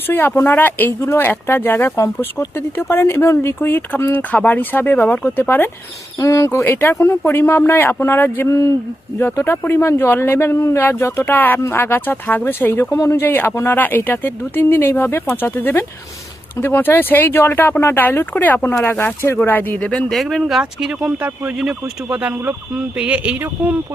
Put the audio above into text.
অবশ্যই আপনারা এইগুলো একটা জায়গায় কম্পোস্ট করতে দিতে পারেন এবং লিকুইড খাবার হিসাবে ব্যবহার করতে পারেন। এটার কোনো পরিমাপ নাই, আপনারা যে যতটা পরিমাণ জল নেবেন আর যতটা আগাছা থাকবে সেই রকম অনুযায়ী আপনারা এটাকে 2-3 দিন এইভাবে পচাতে দেবেন। পচালে সেই জলটা আপনারা ডাইলুট করে আপনারা গাছের গোড়ায় দিয়ে দেবেন। দেখবেন গাছ কীরকম তার প্রয়োজনীয় পুষ্টি উপাদানগুলো পেয়ে এইরকম।